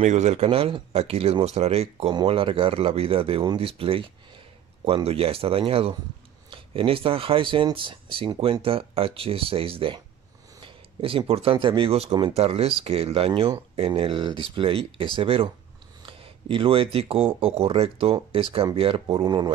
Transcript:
Amigos del canal, aquí les mostraré cómo alargar la vida de un display cuando ya está dañado. En esta Hisense 50H6D. Es importante, amigos, comentarles que el daño en el display es severo y lo ético o correcto es cambiar por uno nuevo.